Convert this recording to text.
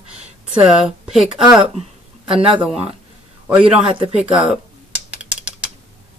to pick up another one, or you don't have to pick up.